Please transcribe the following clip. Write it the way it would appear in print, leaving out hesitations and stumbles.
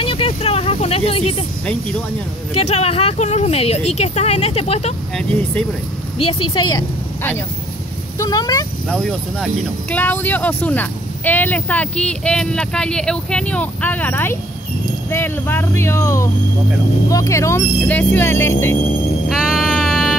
Años que trabajas con esto, dijiste? 22 años. Que trabajas con los remedios. Sí. ¿Y que estás en este puesto? 16 por ahí. 16 años. ¿Tu nombre? Claudio Osuna Aquino. Claudio Osuna. Él está aquí en la calle Eugenio Agaray del barrio Boquerón, Boquerón de Ciudad del Este.